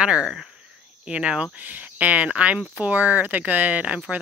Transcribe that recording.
Matter, you know, and I'm for the good. I'm for